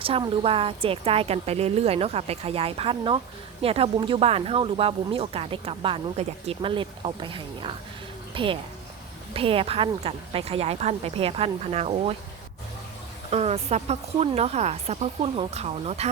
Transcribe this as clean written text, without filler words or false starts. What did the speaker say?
ชำหรือว่าแจกจ่ายกันไปเรื่อยๆเนาะค่ะไปขยายพันธุ์เนาะเนี่ยถ้าบุ๋มอยู่บ้านเฮาหรือว่าบุ๋มมีโอกาสได้กลับบ้านบุ๋มก็อยากเก็บเมล็ดเอาไปให้ แพร่พันธุ์กันไปขยายพันธุ์ไปแพร่พันธุ์พะนาโอ้ย สรรพคุณเนาะค่ะสรรพคุณของเขาเนาะ